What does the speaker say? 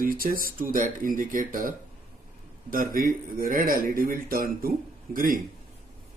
Reaches to that indicator, the red LED will turn to green.